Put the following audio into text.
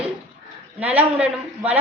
நலமுடனும்.